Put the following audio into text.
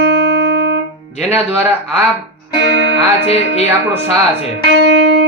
જેના દ્વારા આ છે એ આપણો સા છે.